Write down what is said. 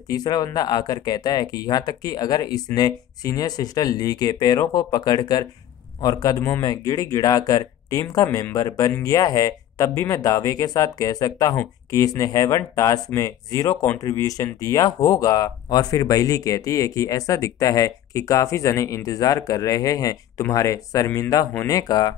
तीसरा बंदा आकर कहता है कि यहाँ तक कि अगर इसने सीनियर सिस्टर ली के पैरों को पकड़कर और कदमों में गिड़गिड़ाकर टीम का मेंबर बन गया है, तब भी मैं दावे के साथ कह सकता हूँ कि इसने हेवन टास्क में जीरो कंट्रीब्यूशन दिया होगा। और फिर बैली कहती है कि ऐसा दिखता है कि काफ़ी जने इंतज़ार कर रहे हैं तुम्हारे शर्मिंदा होने का।